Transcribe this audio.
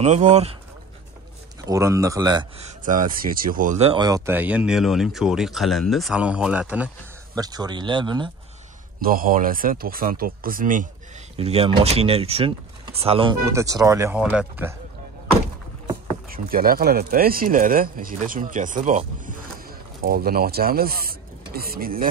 Bor. O'rindiqlar заводской чехол da, oyoqdagi nelonim ko'rik qilindi. Salon holatini bir ko'ringlar buni. Xudo xohlasa 99 ming yurgan mashina uchun salon o'ta chiroyli holatda. Shumkalar qilinibdi eshiklarda, eshiklar shumkasi bor. Oldini ochamiz. Bismillah.